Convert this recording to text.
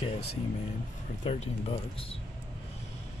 Ass He-Man for 13 bucks.